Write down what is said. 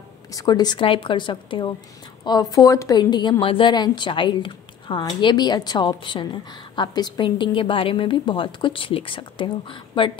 इसको डिस्क्राइब कर सकते हो। और फोर्थ पेंटिंग है mother and child. हाँ, ये भी अच्छा ऑप्शन है, आप इस पेंटिंग के बारे में भी बहुत कुछ लिख सकते हो। बट।